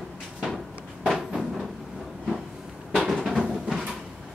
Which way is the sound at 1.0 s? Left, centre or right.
Centre.